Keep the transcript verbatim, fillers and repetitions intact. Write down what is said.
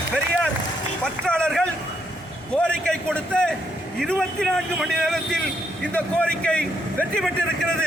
பெரியார் பற்றாளர்கள் கோரிக்கை கொடுத்த இருபத்தி நான்கு மணி நேரத்தில் இந்த கோரிக்கை வெற்றி பெற்றிருக்கிறது.